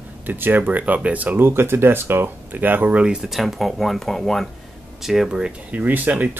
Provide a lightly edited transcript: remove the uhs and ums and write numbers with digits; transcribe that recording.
The jailbreak update. So Luca Todesco, the guy who released the 10.1.1 jailbreak, he recently